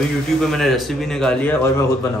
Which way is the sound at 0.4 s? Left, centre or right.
Centre.